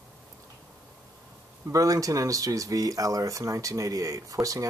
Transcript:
Burlington Industries v. Ellerth, 1988, forcing